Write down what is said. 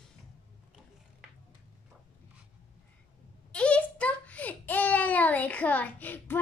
Esto era lo mejor.